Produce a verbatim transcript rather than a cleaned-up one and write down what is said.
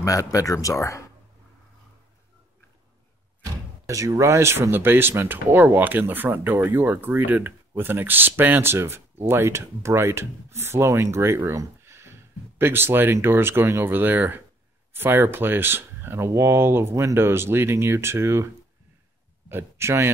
Bedrooms are. As you rise from the basement or walk in the front door, you are greeted with an expansive, light, bright, flowing great room. Big sliding doors going over there, fireplace, and a wall of windows leading you to a giant